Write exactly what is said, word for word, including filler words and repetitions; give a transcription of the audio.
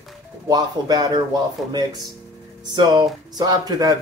Waffle batter, waffle mix. So, so after that